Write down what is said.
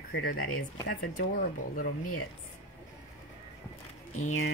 Critter that is, but that's adorable little mitts. And